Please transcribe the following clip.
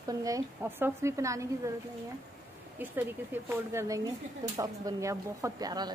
बन गए और सॉक्स भी पहनाने की ज़रूरत नहीं है, इस तरीके से फोल्ड कर देंगे तो सॉक्स बन गया, बहुत प्यारा लगा।